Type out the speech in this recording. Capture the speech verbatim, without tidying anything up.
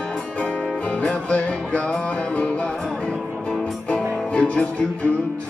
And I thank God I'm alive. You're just too good.